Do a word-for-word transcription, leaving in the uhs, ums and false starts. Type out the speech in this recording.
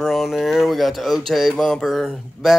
On there. We got the O T bumper back.